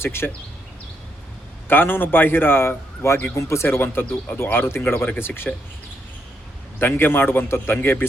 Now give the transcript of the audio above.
ಶಿಕ್ಷೆ. ಕಾನೂನು ಬಾಹಿರವಾಗಿ ಗುಂಪು ಸೇರುವಂಥದ್ದು, ಅದು 6 ತಿಂಗಳವರೆಗೆ ಶಿಕ್ಷೆ. ದಂಗೆ ಮಾಡುವಂಥದ್ದು, ದಂಗೆ.